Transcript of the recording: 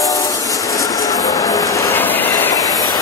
(no speech)